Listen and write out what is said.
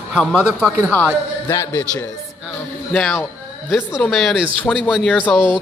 How motherfucking hot that bitch is. Oh. Now, this little man is 21 years old.